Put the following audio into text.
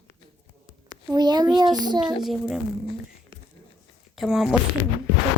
Vuyamıyorsun. Kimseye vuramıyormuş. Tamam, o senin.